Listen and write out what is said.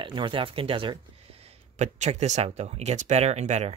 North African desert. But check this out, though. It gets better and better.